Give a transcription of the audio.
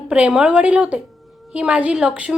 प्रेमळ वडील होते. ही माझी लक्ष्मी.